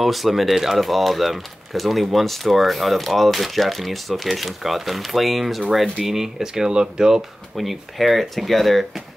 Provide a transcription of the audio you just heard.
Most limited out of all of them, because only one store out of all of the Japanese locations got them. Flames red beanie. It's gonna look dope when you pair it together.